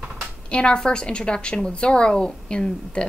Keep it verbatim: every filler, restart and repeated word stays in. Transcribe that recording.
In our first introduction with Zoro in the